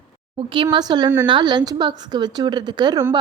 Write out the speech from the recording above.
முக்கியமாக சொல்லணுன்னா லஞ்ச் பாக்ஸுக்கு வச்சு விடுறதுக்கு ரொம்ப